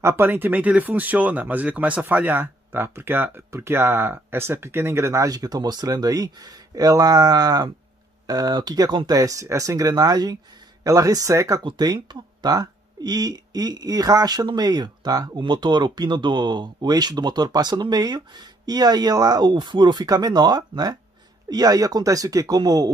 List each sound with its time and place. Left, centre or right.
0.0 s speech: right
5.3 s speech: right
11.6 s speech: right
15.4 s speech: right